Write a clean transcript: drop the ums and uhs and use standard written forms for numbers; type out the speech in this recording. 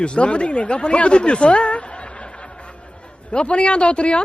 Kapı dinliyor. Kapının yanında Kapı dinliyorsun. Ha. Kapının yanında oturuyorsun.